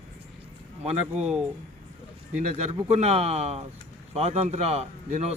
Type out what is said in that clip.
మనకు నిన్న జరుపుకున్న స్వాతంత్ర దినోత్సవం.